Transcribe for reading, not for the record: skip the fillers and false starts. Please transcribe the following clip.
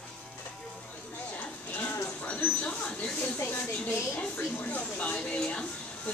And his brother John. They're going to start your day every morning at 5 a.m.